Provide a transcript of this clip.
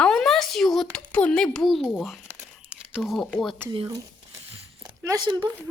А у нас його тупо не було, того отвіру. У нас він був.